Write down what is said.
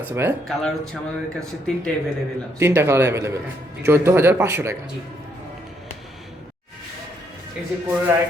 আছে ভাই? কালার হচ্ছে আমাদের কাছে তিনটে অ্যাভেলেবেল আছে। তিনটা কালার অ্যাভেলেবেল। হ্যাঁ, 14,500 টাকা। জি। এই যে কোরের।